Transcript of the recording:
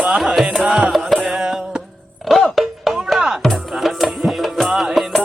বায়না দেও, ও তোমরা হেতা কির বায়না।